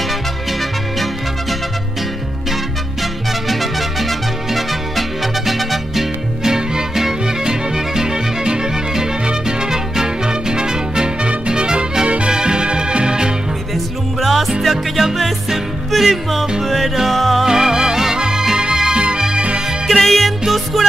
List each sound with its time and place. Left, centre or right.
0.5 s music: centre
2.5 s music: centre
6.4 s music: centre
14.2 s music: centre
17.5 s music: centre
19.9 s music: centre